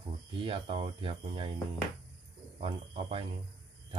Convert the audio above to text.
Bodi atau dia punya ini on apa ini.